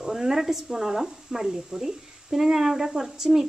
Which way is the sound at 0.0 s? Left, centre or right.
Centre.